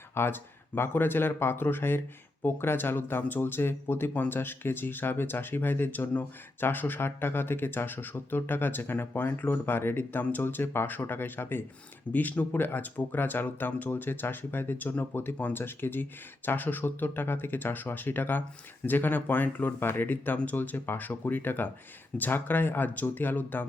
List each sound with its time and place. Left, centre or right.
0.1 s speech: left
12.1 s speech: left
12.5 s speech: left